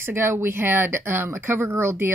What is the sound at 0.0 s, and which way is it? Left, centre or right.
Speech, right.